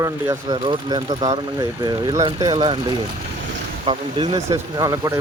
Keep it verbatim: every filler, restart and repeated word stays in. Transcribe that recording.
చూడండి, అసలు రోడ్లు ఎంత దారుణంగా అయిపోయాయి. ఇలా అంటే ఎలా అండి? పాపం బిజినెస్ చేసుకునే వాళ్ళకి కూడా.